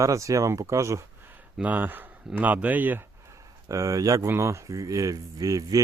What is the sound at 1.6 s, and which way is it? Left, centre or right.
Speech, right.